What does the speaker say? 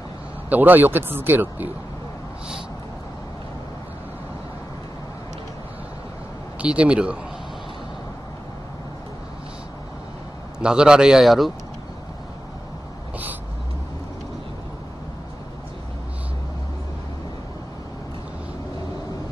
で、俺は避け続けるっていう。聞いてみる？殴られ屋やる？